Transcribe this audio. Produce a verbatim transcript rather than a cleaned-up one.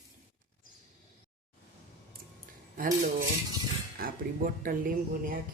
હાલો, આપણી બોટલ લીંબુની આખી.